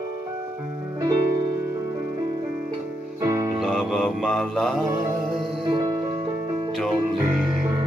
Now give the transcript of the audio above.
Love of my life, don't leave.